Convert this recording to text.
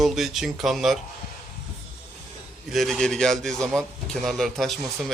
Olduğu için kanlar ileri geri geldiği zaman kenarları taşmasın.